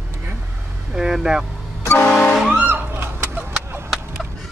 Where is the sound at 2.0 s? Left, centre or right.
Centre.